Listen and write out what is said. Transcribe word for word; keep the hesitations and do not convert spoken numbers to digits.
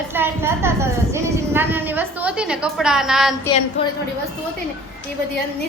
એટલા એટલા હતા તો ઝીણી ઝીણી નાની નાની વસ્તુ હતી ને, કપડાં ના તે ને થોડી થોડી વસ્તુ હતી ને, એ બધી.